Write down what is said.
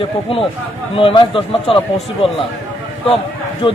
কখনো 9 মাস 10 মাস চলা পসিবল না। তো যদি।